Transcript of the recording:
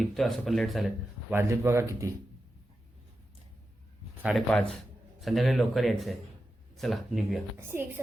निघतो, असं पण लेट झालं. वाजलेत बघा किती, 5:30. संध्याकाळी लवकर यायचं आहे. चला निघूया. 6.